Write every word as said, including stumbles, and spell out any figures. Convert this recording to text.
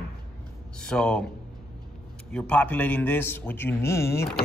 So you're populating this. What you need